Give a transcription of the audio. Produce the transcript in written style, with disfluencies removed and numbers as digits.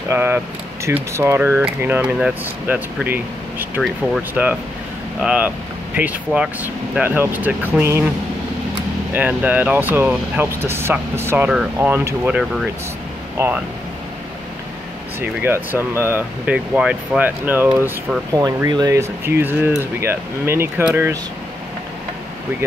Tube solder, you know, I mean, that's pretty straightforward stuff. Paste flux, that helps to clean, and it also helps to suck the solder onto whatever it's on. Let's see, we got some big wide flat nose for pulling relays and fuses. We got mini cutters. We